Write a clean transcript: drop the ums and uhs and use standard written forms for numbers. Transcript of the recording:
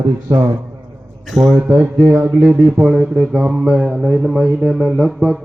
तारीख सां पोइ तंहिंजे अॻिले ॾींहुं पण हिकिड़े गाम में अने हिन महीने में लॻभॻि।